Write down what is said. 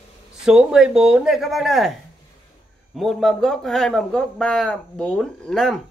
Số 14 này các bác này. Một mầm gốc, hai mầm gốc, 3, 4, 5.